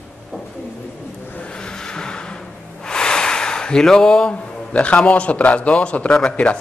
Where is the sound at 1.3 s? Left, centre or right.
Centre.